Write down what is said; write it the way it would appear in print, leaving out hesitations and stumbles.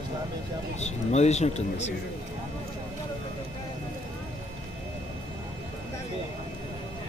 Cinema తీసినట్టుంది.